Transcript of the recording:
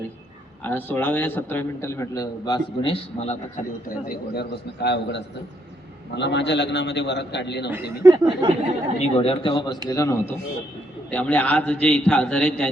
आणि 16व्या 17व्या मिनिटाला म्हटलं, बास गुणेश, मला आता खाली उतरायचंय. घोड्यावर बसणं काय अवघड असतं. मला माझ्या लग्नामध्ये वरात काढली नव्हती, मी घोड्यावर तेव्हा बसलेलो नव्हतो. त्यामुळे आज जे इथं आजार आहेत.